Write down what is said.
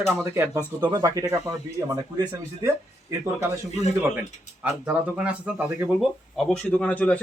টাকা আমাদেরকে অ্যাডভান্স করতে হবে, বাকি টাকা আপনারা মানে কুরিয়ার সার্ভিস দিয়ে এরপর কালেকশনগুলো নিতে পারবেন। আর যারা দোকানে আসতে চান তাদেরকে বলবো অবশ্যই দোকানে চলে আসেন।